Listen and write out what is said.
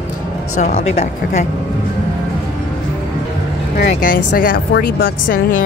So I'll be back, okay? Alright guys, so I got 40 bucks in here.